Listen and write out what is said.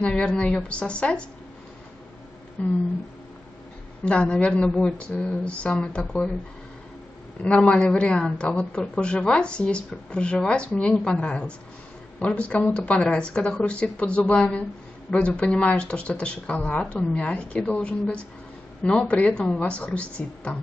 Наверное, ее пососать. Да, наверное, будет самый такой нормальный вариант. А вот пожевать, есть прожевать мне не понравилось. Может быть, кому-то понравится, когда хрустит под зубами. Вроде понимаешь, что это шоколад, он мягкий должен быть, но при этом у вас хрустит там.